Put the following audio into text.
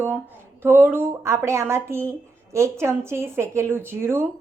થોડું આપણે આમાંથી 1 ચમચી શેકેલું જીરું.